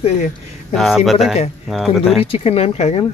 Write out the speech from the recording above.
हाँ, पता क्या है? हाँ, तंदूरी चिकन नान खाएगा ना।